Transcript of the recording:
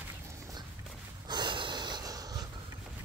(no speech)